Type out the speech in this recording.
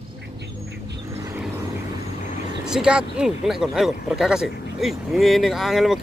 Sikat, kena kon, ayo kon, perkakas e. Ih, ngene angel.